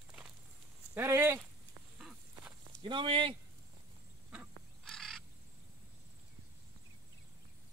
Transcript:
Seri. Kinomi.